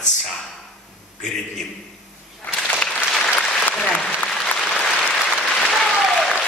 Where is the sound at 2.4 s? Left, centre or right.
Left.